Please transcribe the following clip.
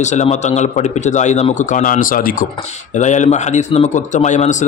വസല്ലമ തങ്ങൾ പഠിപ്പിച്ചതായി നമുക്ക് കാണാൻ സാധിക്കും. ഏതായാലും ആ ഹദീസ് നമുക്ക് വ്യക്തമായി.